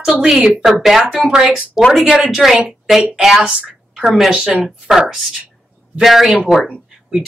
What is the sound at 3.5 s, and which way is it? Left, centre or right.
Speech, right.